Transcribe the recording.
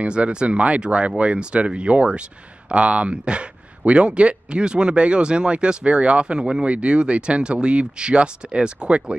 Is that it's in my driveway instead of yours. We don't get used Winnebagos in like this very often. When we do, they tend to leave just as quickly.